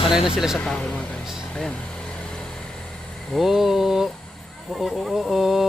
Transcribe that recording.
Sanay na sila sa tao, mga guys. Ayan. Oh. Oo, oo, oo, oo.